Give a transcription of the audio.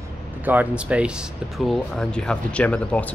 The garden space, the pool, and you have the gym at the bottom.